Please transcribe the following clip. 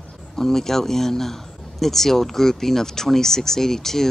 When we go in, it's the old grouping of 2682.